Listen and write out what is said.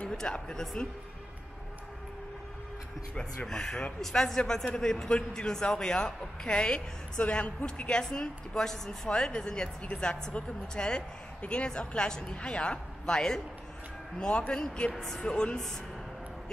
Die Hütte abgerissen. Ich weiß nicht, ob man es hört. Ich weiß nicht, ob man es hört, aber hier brüllt ein Dinosaurier. Okay. So, wir haben gut gegessen. Die Bäuche sind voll. Wir sind jetzt, wie gesagt, zurück im Hotel. Wir gehen jetzt auch gleich in die Haia, weil morgen gibt's für uns